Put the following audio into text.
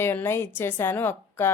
ఉన్నాయి, ఇచ్చేసాను. ఒక్క